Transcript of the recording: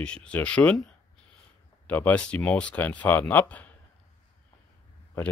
Sehr schön. Da beißt die Maus keinen Faden ab. Bei der